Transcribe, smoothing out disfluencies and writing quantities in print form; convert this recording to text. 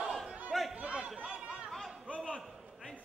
Break! No punching. Robot.